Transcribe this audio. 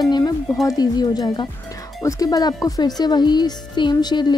करने में बहुत इजी हो जाएगा। उसके बाद आपको फिर से वही सेम शेड।